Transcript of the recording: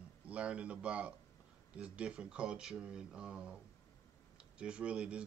Learning about this different culture and just really just